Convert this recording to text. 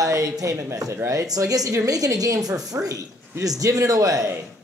payment method, right? So I guess if you're making a game for free, you're just giving it away.